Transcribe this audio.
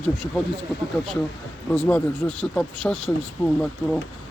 Przychodzić, spotykać się, rozmawiać. Wreszcie ta przestrzeń wspólna, którą